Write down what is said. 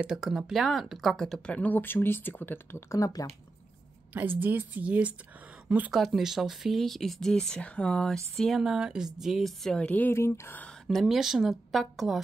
Это конопля, как это правильно? Ну, в общем, листик вот этот вот, конопля. Здесь есть мускатный шалфей, здесь сено, здесь ревень. Намешано так классно.